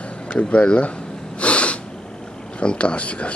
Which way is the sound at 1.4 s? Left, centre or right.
Left.